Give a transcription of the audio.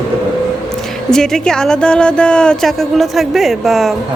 যে এটা কি আলাদা আলাদা চাকাগুলো থাকবে বা?